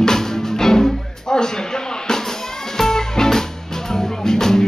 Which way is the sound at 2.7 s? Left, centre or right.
Centre.